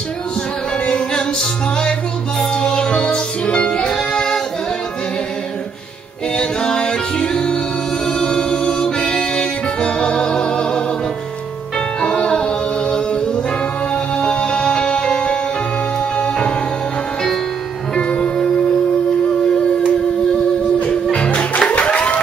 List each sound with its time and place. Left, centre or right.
0.8 s music: left
6.3 s a capella: left
8.1 s music: centre
12.0 s music: left
17.9 s music: left
20.8 s music: left